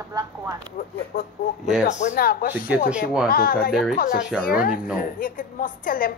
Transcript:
Black one. Yes. She get what she want out of Derek, so she a run him now. You must tell them.